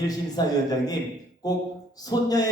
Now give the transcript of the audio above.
심사위원장님 꼭 손녀의.